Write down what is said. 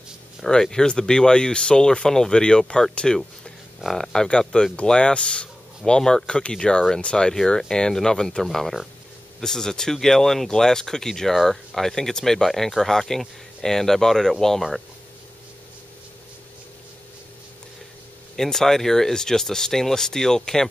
All right, here's the BYU solar funnel video part 2. I've got the glass Walmart cookie jar inside here and an oven thermometer. This is a 2-gallon glass cookie jar. I think it's made by Anchor Hocking, and I bought it at Walmart. Inside here is just a stainless steel camping